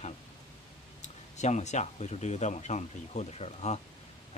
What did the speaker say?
看了，先往下，回头这个再往上是以后的事了哈。